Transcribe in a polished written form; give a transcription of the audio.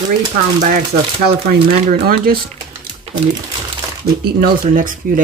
3-pound bags of California mandarin oranges. We'll be eating those for the next few days.